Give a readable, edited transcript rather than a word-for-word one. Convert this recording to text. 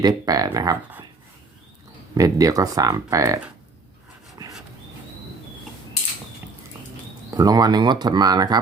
ได้8นะครับ เม็ดเดียวก็38ผลรางวัลในงวดถัดมานะครับ